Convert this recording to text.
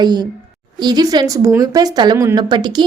ఇది ఫ్రెండ్స్, భూమిపై స్థలం ఉన్నప్పటికీ.